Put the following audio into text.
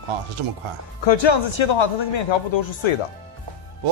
啊，是这么快。可这样子切的话，它那个面条不都是碎的？